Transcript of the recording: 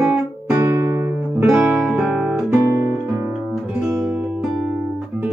(no speech)